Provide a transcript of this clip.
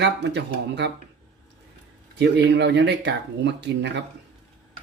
ครับมันจะหอมครับ เจียวเองเรายังได้กากหมูมากินนะครับ